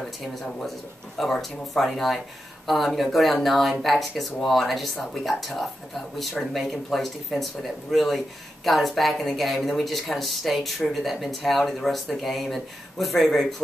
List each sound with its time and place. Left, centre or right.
0.0 s speech: centre